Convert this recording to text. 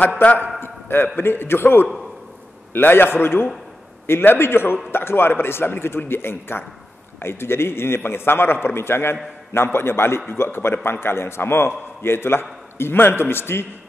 Hatta apa ni, juhud, la yakhruju illa bi juhud, tak keluar daripada Islam ini kecuali dia engkar. Itu jadi ini dipanggil samarah perbincangan, nampaknya balik juga kepada pangkal yang sama, iaitulah iman tu mesti.